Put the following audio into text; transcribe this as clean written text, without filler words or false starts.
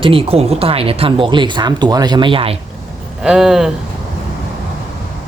ทีนี้โค้งสุดท้ายเนี่ยท่านบอกเลขสามตัวเลยใช่ไหมยาย เออ